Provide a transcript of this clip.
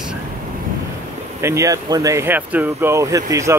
And yet when they have to go hit these